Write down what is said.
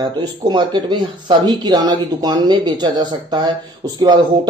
तो इसको मार्केट में सभी किराना की दुकान में बेचा जा सकता है। उसके बाद होटल।